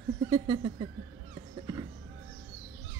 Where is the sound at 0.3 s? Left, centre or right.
Centre.